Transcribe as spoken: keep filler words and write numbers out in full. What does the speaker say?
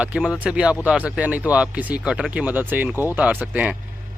हाथ की मदद से भी आप उतार सकते हैं, नहीं तो आप किसी कटर की मदद से इनको उतार सकते हैं।